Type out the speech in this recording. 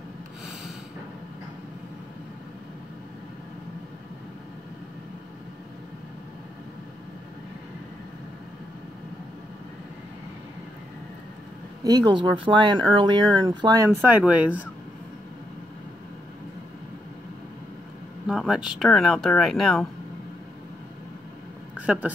Eagles were flying earlier and flying sideways. Not much stirring out there right now, except the